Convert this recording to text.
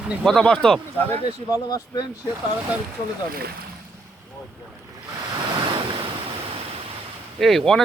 কথা বাস্তব। যারে বেশি ভালোবাসবেন সে তাড়াতাড়ি চলে যাবে। এই অনেক।